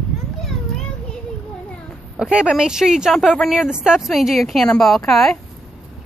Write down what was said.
I'm doing a real cannonball now. Okay, but make sure you jump over near the steps when you do your cannonball, okay?